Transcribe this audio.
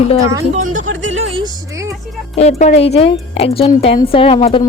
আর কি। বন্ধ করে দিল, ইস রে। এরপর এই যে একজন ড্যান্সার আমাদের।